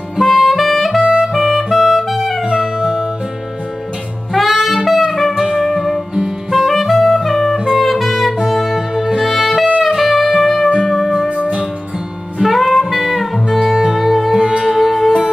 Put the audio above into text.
(no speech)